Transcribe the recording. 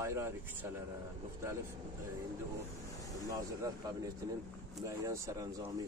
Ayrı-ayrı küçələrə, müxtəlif indi o Nazirlər Kabinetinin müəyyən sərəncamı.